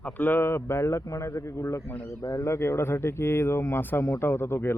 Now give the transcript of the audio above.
आपलं बॅड लक म्हणायचं की गुड लक म्हणायचं? बॅड लक एवढ्यासाठी की जो मासा मोठा होता तो गेला.